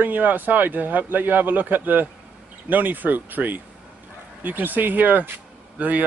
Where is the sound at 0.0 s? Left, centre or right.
Right.